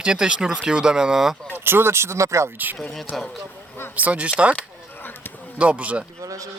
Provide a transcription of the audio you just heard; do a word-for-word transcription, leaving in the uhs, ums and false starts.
Pękniętej sznurówki u Damiana. Czy uda ci się to naprawić? Pewnie tak. Sądzisz tak? Dobrze. Wolę, żeby